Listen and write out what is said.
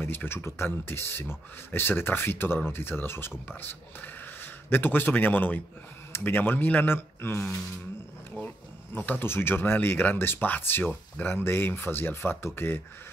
Mi è dispiaciuto tantissimo essere trafitto dalla notizia della sua scomparsa. Detto questo, veniamo a noi. Veniamo al Milan. Ho notato sui giornali grande spazio, grande enfasi al fatto che